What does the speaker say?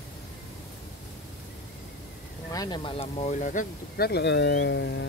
Con máy này mà làm mồi là rất rất là.